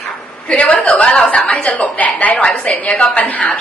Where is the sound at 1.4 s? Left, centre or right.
Left.